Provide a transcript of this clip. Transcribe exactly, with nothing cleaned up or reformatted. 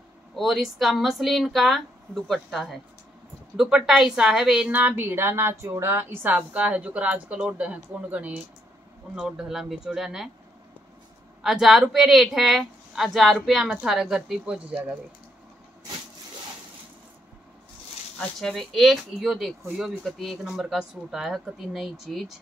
और इसका मसलिन का दुपट्टा है। दुपट्टा ऐसा है वे, ना भीड़ा ना चौड़ा, हिसाब का है, जो कर आजकल ओढ़ है कौन गणे उन ओढ़ लंबे चौड़ा ने। हजार रुपये रेट है, हजार रुपया में थारा घर तक पहुंच जाएगा वे। अच्छा वे एक यो देखो, यो भी कति एक नंबर का सूट आया है, कति नई चीज।